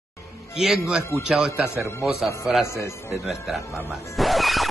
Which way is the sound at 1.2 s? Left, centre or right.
Centre.